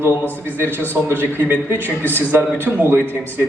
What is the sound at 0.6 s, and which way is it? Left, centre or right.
A man's voice, right.